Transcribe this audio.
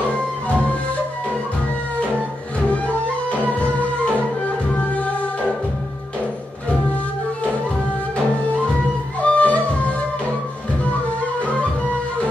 (no speech)